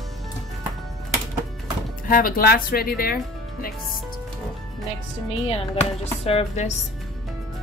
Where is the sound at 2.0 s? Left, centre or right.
Left.